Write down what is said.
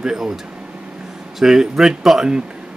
Bit odd. So red button.